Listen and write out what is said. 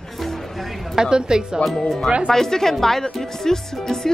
I don't think so. One more month. But you still can buy the, you still